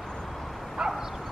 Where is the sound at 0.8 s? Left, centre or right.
Right.